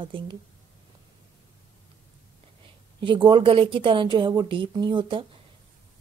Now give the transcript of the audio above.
देंगे। ये गोल गले की तरह जो है वो डीप नहीं होता।